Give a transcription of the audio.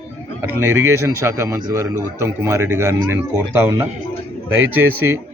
అట్లనే ఇరిగేషన్ శాఖ మంత్రివర్యులు ఉత్తమ్ కుమార్ రెడ్డి గారిని నేను కోరుతా ఉన్నా, దయచేసి.